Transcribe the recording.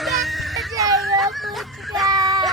Fuchka.